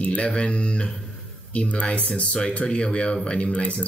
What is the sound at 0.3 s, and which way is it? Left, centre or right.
Speech, left.